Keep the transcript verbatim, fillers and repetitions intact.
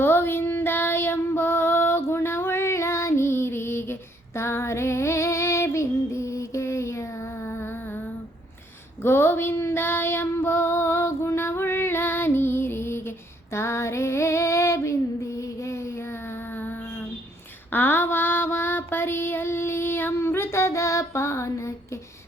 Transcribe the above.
ಗೋವಿಂದ ಎಂಬೋ ಗುಣವುಳ್ಳ ನೀರಿಗೆ ತಾರೆ ಬಿಂದಿಗೆಯ. ಗೋವಿಂದ ಎಂಬೋ ಗುಣವುಳ್ಳ ನೀರಿಗೆ ತಾರೆ ಬಿಂದಿಗೆಯ. ಆವಾವ ಪರಿಯಲ್ಲಿ ಅಮೃತದ ಪಾನಕ್ಕೆ.